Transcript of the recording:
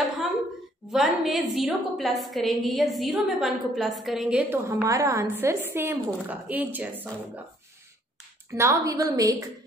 जब हम 1 में 0 को प्लस करेंगे या 0 में 1 को प्लस करेंगे तो हमारा आंसर सेम होगा, एक जैसा होगा। Now we will make